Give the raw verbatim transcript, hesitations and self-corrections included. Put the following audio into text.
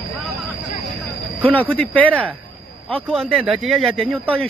Khu nào khu thì bé à, ở khu anh tên đó chỉ là tiền nhiều to.